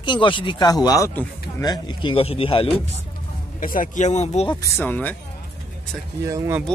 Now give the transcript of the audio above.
Quem gosta de carro alto, né? E quem gosta de Hilux, essa aqui é uma boa opção, não é? Essa aqui é uma boa.